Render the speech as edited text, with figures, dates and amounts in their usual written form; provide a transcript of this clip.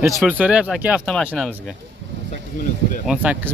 Necha pul so'rayapsiz, aka, avtomashinamizga? 18 million so'rayapti. 18.